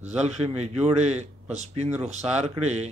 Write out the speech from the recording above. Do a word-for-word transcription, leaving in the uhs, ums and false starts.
زلفې مې جوړې په سپین رخسار کړې.